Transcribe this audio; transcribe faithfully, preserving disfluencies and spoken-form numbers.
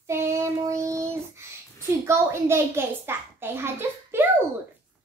Families to go in their gates that they had just built.